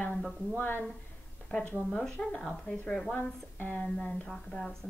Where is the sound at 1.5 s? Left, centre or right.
Left.